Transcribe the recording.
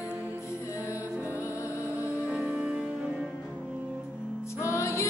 Heaven. For you.